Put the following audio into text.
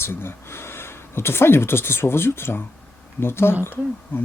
No to fajnie, bo to jest to słowo z jutra. No tak. No tak.